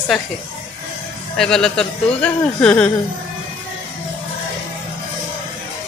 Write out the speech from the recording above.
Ahí va la tortuga.